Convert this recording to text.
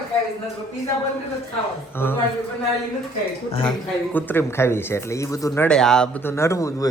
Pizza burger જ ખાવા. ભગવાનની બનાવેલી નથી ખાવી, કૃત્રિમ ખાવી. કૃત્રિમ ખાવી છે એટલે એ બધું નડે, આ બધું નડવું જ હોય.